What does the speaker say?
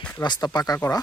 রাস্তা পাকা করা।